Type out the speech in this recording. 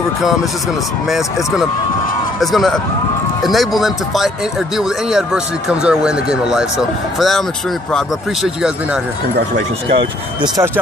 Overcome. It's just gonna, man, it's gonna enable them to fight or deal with any adversity that comes their way in the game of life. So for that, I'm extremely proud. But I appreciate you guys being out here. Congratulations, Coach. This touchdown.